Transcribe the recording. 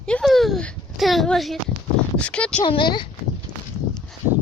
Juhu. Teraz właśnie skaczemy.